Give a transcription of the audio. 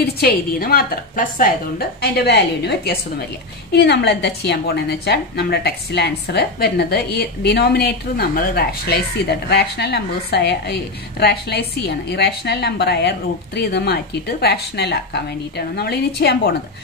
തിരിച്ചെഴുതിയെന്ന് മാത്രം. പ്ലസ് ആയതുകൊണ്ട് അതിന്റെ വാല്യൂവിന് വ്യത്യാസമൊന്നും വരില്ല. ഇനി നമ്മൾ എന്താ ചെയ്യാൻ പോണെന്ന് വെച്ചാൽ നമ്മുടെ ടെക്സ്റ്റിൽ ആൻസർ വരുന്നത് ഈ ഡിനോമിനേറ്റർ നമ്മൾ റാഷണലൈസ് ചെയ്തിട്ട് റാഷണൽ നമ്പേഴ്സായ റാഷണലൈസ് ചെയ്യണം. ഈ റാഷണൽ നമ്പറായ √3 ഇത് മാറ്റിയിട്ട് റാഷണൽ ആക്കാൻ വേണ്ടിയിട്ടാണ് നമ്മൾ ഇനി ചെയ്യാൻ പോണത്.